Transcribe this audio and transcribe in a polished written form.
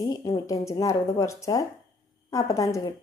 105-ന്ന് 60 കുറച്ചാൽ 45 കിട്ടും.